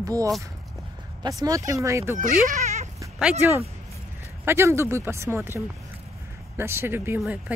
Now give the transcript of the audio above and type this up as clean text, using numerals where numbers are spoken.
Дубов. Посмотрим мои дубы. Пойдем. Пойдем дубы посмотрим. Наши любимые.